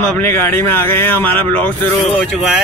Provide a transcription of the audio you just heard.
हम अपनी गाड़ी में आ गए हैं, हमारा ब्लॉग शुरू हो चुका है।